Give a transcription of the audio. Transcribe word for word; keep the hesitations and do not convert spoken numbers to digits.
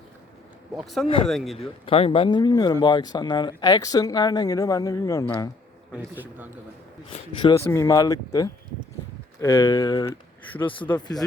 Bu aksan nereden geliyor? Kanka ben de bilmiyorum bu aksan nereden. Accent nereden geliyor ben de bilmiyorum yani. Neyse. Kanka ben. Şurası mimarlıktı. Ee, şurası da fizik.